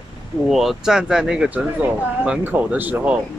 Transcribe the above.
我站在那个诊所门口的时候。